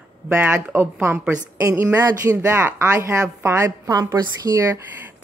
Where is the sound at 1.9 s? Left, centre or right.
Right.